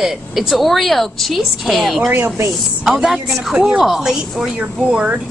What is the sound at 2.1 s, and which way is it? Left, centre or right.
Speech, right.